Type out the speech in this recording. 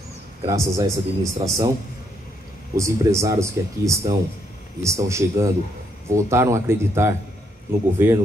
Graças a essa administração, os empresários que aqui estão e estão chegando voltaram a acreditar no governo.